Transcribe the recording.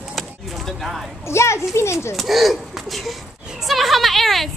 You don't deny. Yeah, just be ninjas. Someone help my errands.